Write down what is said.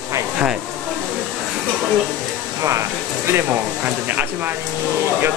はい。はい。まあ、腕も簡単に足回りによっ